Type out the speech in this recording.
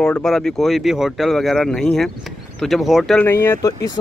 Road पर अभी कोई भी होटल वगैरह नहीं है। तो जब होटल नहीं है तो इस